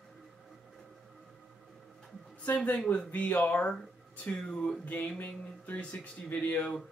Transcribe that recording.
Same thing with VR to gaming, 360 video.